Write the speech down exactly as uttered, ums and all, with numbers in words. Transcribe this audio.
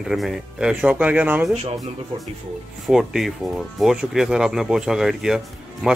में शॉप का क्या नाम है sir? Shop number forty four. Forty four. बहुत शुक्रिया सर, आपने बहुत अच्छा गाइड किया।